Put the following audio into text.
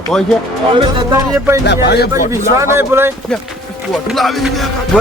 હોય છે. અમે જતા રહીએ પછી વિશ્વાસ નહીં બોલાય. પોટું લાવી.